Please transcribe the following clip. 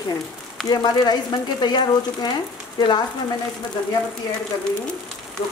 ये हमारे राइस बनके तैयार हो चुके हैं। ये लास्ट में मैंने इसमें धनिया पत्ती ऐड कर रही हूँ। जो।